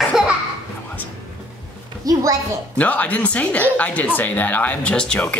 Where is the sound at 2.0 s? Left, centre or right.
Right.